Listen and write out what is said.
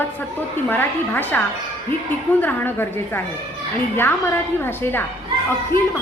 साधतो ती मराठी भाषा ही टिकून राहणं गरजेचं आहे आणि या मराठी भाषेला अखिल.